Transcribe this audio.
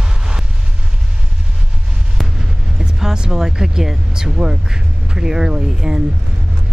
It's possible I could get to work pretty early and